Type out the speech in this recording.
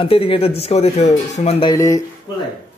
अनि त्यतिखेर त जिस्काउँदै थियो सुमन दाईले। कसलाई?